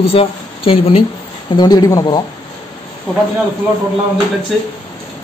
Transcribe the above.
புதுசாக சேஞ்ச் பண்ணி இந்த வண்டி ரெடி பண்ண போகிறோம். இப்போ பார்த்தீங்கன்னா அது ஃபுல்லாக டோட்டலாக வந்து கிளச்சு.